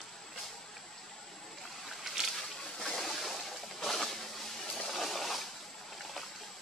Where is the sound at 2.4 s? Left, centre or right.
Centre.